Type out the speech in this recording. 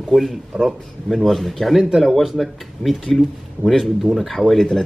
كل رطل من وزنك. يعني انت لو وزنك 100 كيلو ونسبة دهونك حوالي.